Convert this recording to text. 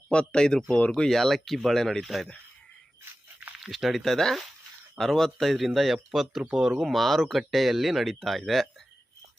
75 ರೂಪಾಯಿವರೆಗೂ ಏಲಕ್ಕಿ ಬಾಳೆ ನಡೀತಾ ಇದೆ. ಎಷ್ಟು ನಡೀತಾ ಇದೆ? 65ರಿಂದ 70 ರೂಪಾಯಿವರೆಗೂ ಮಾರುಕಟ್ಟೆಯಲ್ಲಿ ನಡೀತಾ ಇದೆ.